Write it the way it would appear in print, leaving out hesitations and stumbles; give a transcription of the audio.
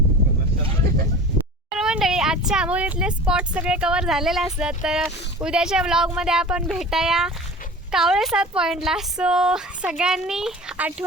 तर मंडळी, आजच्या आंबोलीतले स्पॉट सगळे कवर झालेले असतात. तर उद्याच्या व्लॉगमध्ये आपण भेटाया कावळे सात पॉईंटला. सो सगळ्यांनी आठवण.